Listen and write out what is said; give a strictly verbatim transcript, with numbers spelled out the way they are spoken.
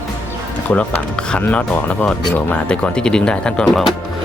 คนละฝั่งขันน็อตออกแล้วก็ดึงออกมา แต่ก่อนที่จะดึงได้ท่านก็เอา